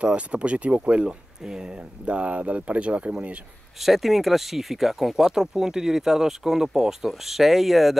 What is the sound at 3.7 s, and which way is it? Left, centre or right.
Speech, centre.